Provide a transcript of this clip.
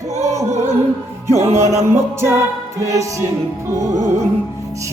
분, 영원한 목자 되신 분.